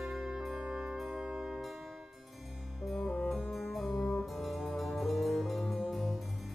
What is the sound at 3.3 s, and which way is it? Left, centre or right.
Music, centre.